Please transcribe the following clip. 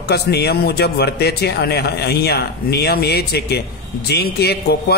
ચોક્કસ નિયમ મુજબ વર્તે છે અને અહીંયા નિયમ એ છે કે ઝીંક એ કોપર.